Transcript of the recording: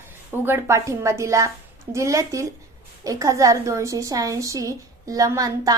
उघड पाठिंबा दिला. जिल्ह्यातील 1286 लमान.